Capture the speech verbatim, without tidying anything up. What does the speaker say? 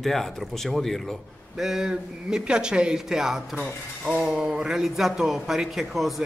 Teatro, possiamo dirlo? Eh, mi piace il teatro, ho realizzato parecchie cose.